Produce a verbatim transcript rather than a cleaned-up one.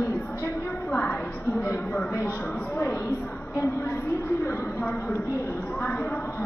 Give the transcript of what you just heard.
Please check your flight in the information displays and proceed to your departure gate ahead of time.